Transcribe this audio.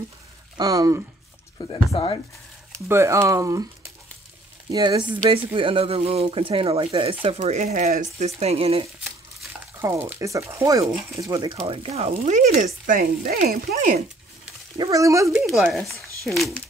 Let's put that aside. But yeah, this is basically another little container like that, except for it has this thing in it called, it's a coil is what they call it. Golly, this thing, they ain't playing. It really must be glass. Shoot.